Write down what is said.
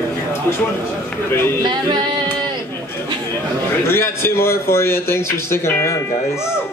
Which one? We got two more for you. Thanks for sticking around, guys.